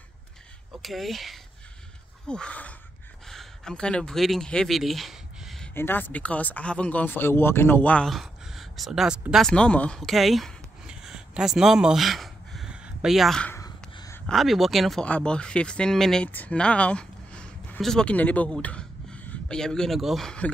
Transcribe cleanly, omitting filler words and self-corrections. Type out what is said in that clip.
Okay. Whew. I'm kind of breathing heavily, and that's because I haven't gone for a walk in a while. So that's normal, okay? That's normal. But yeah, I'll be walking for about 15 minutes now. I'm just walking the neighborhood. But yeah, we're gonna go.